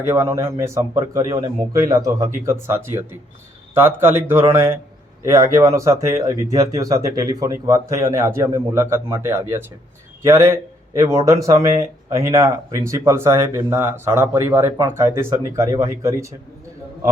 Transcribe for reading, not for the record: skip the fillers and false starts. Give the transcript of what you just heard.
આગેવાનોને મેં સંપર્ક કર્યો અને મોકલેલા તો હકીકત સાચી હતી. તાત્કાલિક ધોરણે એ આગેવાનો સાથે, એ વિદ્યાર્થીઓ સાથે ટેલિફોનિક વાત થઈ અને આજે અમે મુલાકાત માટે આવ્યા છે. ત્યારે એ વોર્ડન સામે અહીંના પ્રિન્સિપલ સાહેબ, એમના શાળા પરિવારે પણ કાયદેસરની કાર્યવાહી કરી છે.